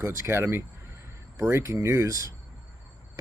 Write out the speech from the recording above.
Coats Academy. Breaking news.